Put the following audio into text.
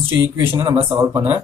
ஈக்குவேஷனை நம்ம சால்வ் பண்ண.